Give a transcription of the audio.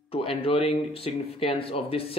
To enduring significance of this.